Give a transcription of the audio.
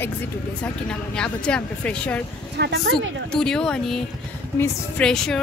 Exit हुँदैछ, किनभने अब चाहिँ हाम्रो फ्रेसर तुर्यो अनि मिस फ्रेसर।